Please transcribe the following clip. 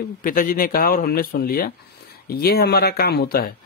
पिताजी ने कहा और हमने सुन लिया, ये हमारा काम होता है।